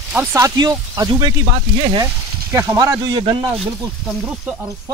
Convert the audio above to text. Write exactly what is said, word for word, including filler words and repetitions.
अब साथियों, अजूबे की बात यह है कि हमारा जो ये गन्ना बिल्कुल तंदुरुस्त और।